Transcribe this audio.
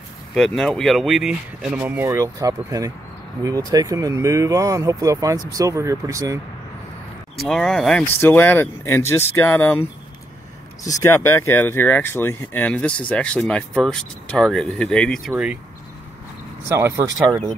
But no, we got a Wheatie and a memorial copper penny. We will take them and move on. Hopefully I'll find some silver here pretty soon. All right, I am still at it and just got back at it here actually, and this is actually my first target. It hit 83. It's not my first target of the